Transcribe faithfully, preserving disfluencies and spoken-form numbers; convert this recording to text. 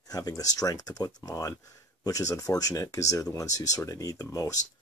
having the strength to put them on, which is unfortunate because they're the ones who sort of need them most.